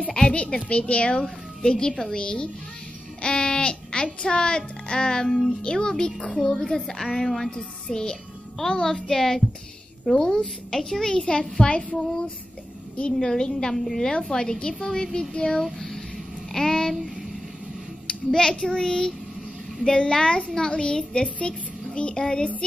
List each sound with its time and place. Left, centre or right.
0.0 s a child's voice: left; by 7.5 s centre
7.5 s a child's voice: centre
13.2 s a child's voice: centre
13.7 s a woman's voice: centre
14.3 s a child's voice: centre
15.6 s speech: centre
16.5 s a sound: centre
18.0 s a child's voice: centre